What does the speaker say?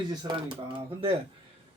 쓰라니까. 근데.